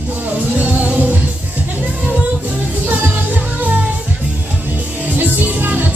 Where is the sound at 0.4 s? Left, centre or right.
Right.